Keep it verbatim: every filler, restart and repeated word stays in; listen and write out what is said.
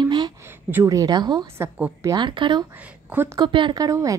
है। जुड़े रहो, सबको प्यार करो, खुद को प्यार करो।